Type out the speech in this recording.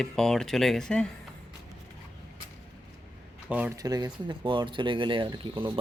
পাওয়ার চলে গেছে, পাওয়ার চলে গেছে। যে পাওয়ার চলে গেলে আর কি কোনো।